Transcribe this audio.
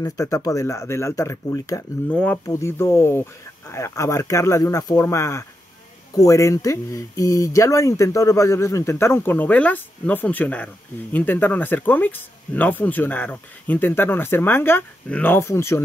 En esta etapa de la Alta República no ha podido abarcarla de una forma coherente y ya lo han intentado varias veces, lo intentaron con novelas, no funcionaron. Intentaron hacer cómics, no funcionaron. Intentaron hacer manga, no funcionaron.